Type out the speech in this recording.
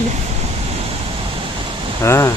Ha.